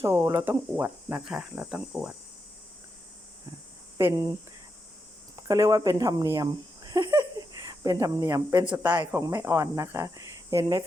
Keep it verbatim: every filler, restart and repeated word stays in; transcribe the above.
โชว์เราต้องอวดนะคะ เราต้องอวด เป็น เขาเรียกว่าเป็นธรรมเนียม เป็นธรรมเนียมเป็นสไตล์ของแม่ออนนะคะ เห็นไหม